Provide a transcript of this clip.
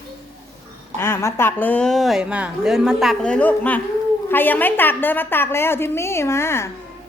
มาตักเลยมา เดินมาตักเลยลูกมา ใครยังไม่ตักเดินมาตักแล้วทิมมี่มา